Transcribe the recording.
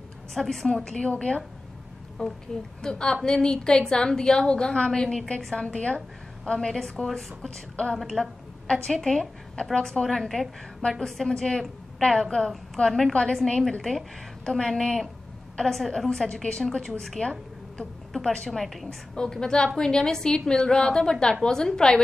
सभी स्मूथली हो गया। ओके, तो आपने नीट का एग्ज़ाम दिया होगा? हाँ, मैंने नीट का एग्ज़ाम दिया और मेरे स्कोर्स कुछ मतलब अच्छे थे, अप्रॉक्स 400, बट उससे मुझे गवर्नमेंट कॉलेज नहीं मिलते, तो मैंने रूस एजुकेशन को चूज़ किया to pursue my dreams. Okay, मतलब आपको इंडिया में सीट मिल रहा था but that was in private.